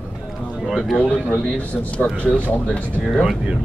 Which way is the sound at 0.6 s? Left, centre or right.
Centre.